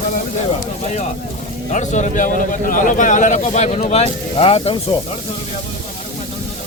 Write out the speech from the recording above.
300 રૂપિયા બોલો ભાઈ. હાલો ભાઈ, હાલે રાખો ભાઈ, ભનુભાઈ. હા, 300. 300 રૂપિયા બોલો.